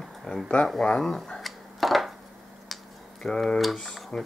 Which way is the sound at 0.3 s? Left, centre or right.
Centre.